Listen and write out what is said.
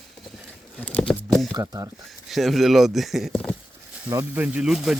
A to jest bułka tarta. Myślałem, że lody. Lód będzie.